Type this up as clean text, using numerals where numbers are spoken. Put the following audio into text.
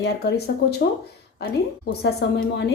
તૈયાર કરી શકો છો અને ઓછા સમયમાં અને.